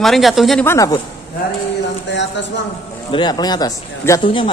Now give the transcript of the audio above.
Kemarin jatuhnya di mana, Put? Dari lantai atas, Bang. Dari paling atas. Ya. Jatuhnya